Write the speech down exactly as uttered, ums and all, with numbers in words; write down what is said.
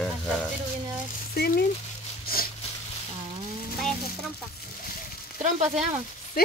Hasta el tiro viene a ver. Sí, mire. Ah. Vaya, se trompa. ¿Trompa se llama? Sí.